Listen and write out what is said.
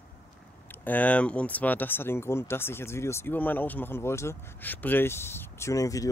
Und zwar, das hat den Grund, dass ich jetzt Videos über mein Auto machen wollte. Sprich, Tuning-Videos.